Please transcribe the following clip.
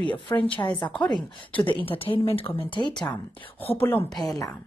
Franchise, according to the entertainment commentator Kgopolo Mphela.